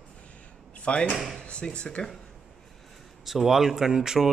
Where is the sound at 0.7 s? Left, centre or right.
Left.